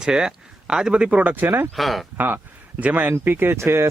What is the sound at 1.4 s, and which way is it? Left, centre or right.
Speech, right.